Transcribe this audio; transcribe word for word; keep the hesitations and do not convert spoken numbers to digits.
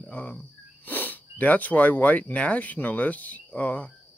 Um, that's why white nationalists uh,